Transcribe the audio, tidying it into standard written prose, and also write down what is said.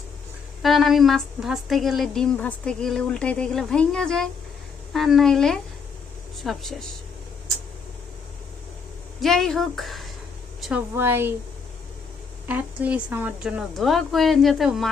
কারণ আমি মাছ ভাজতে গেলে, ডিম ভাজতে গেলে, উল্টাইতে গেলে ভেঙে যায়, আর নাইলে সব শেষ। যাই হোক, সবাই অ্যাটলিস্ট আমার জন্য দোয়া করেন যাতে।